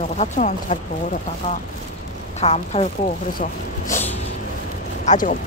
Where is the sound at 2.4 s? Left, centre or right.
Left.